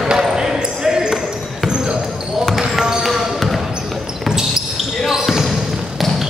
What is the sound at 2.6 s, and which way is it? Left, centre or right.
Basketball bounce, centre.